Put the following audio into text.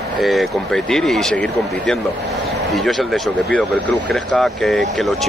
Competir y seguir compitiendo. Y yo es el deseo que pido, que el club crezca, que los chicos.